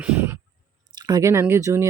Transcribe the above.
ಹಾಗೆ ನನಗೆ ಜೂನಿಯರ್.